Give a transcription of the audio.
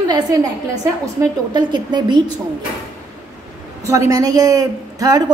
वैसे नेकलेस है उसमें टोटल कितने बीड्स होंगे। सॉरी, मैंने ये थर्ड।